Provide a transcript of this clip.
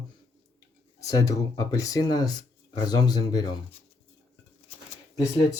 цедру апельсина разом з імбирем. Після